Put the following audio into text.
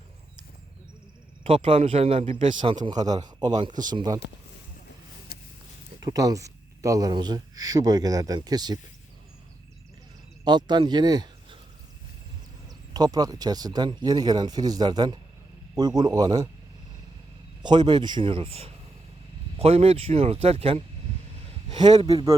Toprağın üzerinden bir 5 santim kadar olan kısımdan tutan dallarımızı şu bölgelerden kesip alttan yeni toprak içerisinden yeni gelen filizlerden uygun olanı koymayı düşünüyoruz. Koymayı düşünüyoruz derken her bir